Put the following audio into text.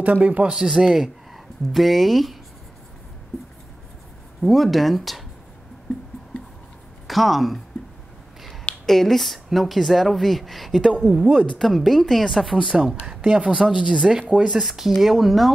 Também posso dizer they wouldn't come. Eles não quiseram vir. Então, o would também tem essa função. Tem a função de dizer coisas que eu não